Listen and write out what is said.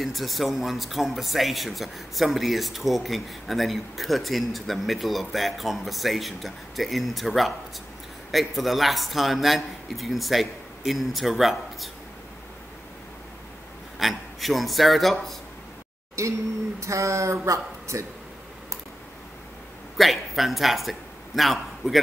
Into someone's conversation. So somebody is talking and then you cut into the middle of their conversation to interrupt. Okay, for the last time then, if you can say interrupt. And Sean Ceratops? Interrupted. Great, fantastic. Now we're going